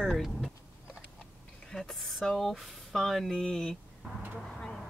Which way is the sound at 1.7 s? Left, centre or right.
Centre.